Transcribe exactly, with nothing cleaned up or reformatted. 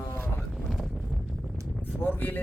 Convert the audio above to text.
Four wheel.